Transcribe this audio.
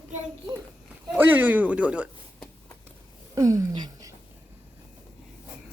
어이, 어이, 어디가, 어디가.